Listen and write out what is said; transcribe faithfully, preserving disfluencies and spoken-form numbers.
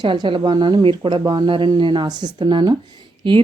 చాలా చాలా బాగున్నాను. మీరు కూడా బాగున్నారని నేను ఆశిస్తున్నాను. ఈ.